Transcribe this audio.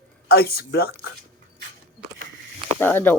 Ice block. Taa daw.